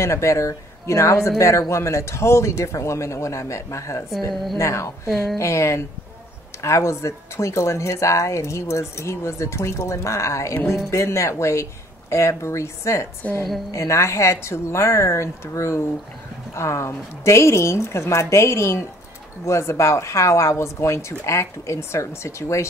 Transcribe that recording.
A better, you know, I was a better woman, a totally different woman when I met my husband now. And I was the twinkle in his eye, and he was the twinkle in my eye. And we've been that way ever since. And I had to learn through dating, because my dating was about how I was going to act in certain situations.